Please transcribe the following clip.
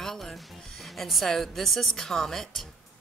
Hollow. And so this is Comet.